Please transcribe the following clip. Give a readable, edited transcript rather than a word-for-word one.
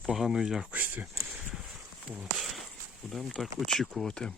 Поганої якості. От. Будемо так очікувати.